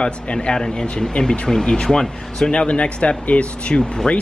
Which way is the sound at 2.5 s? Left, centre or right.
Left.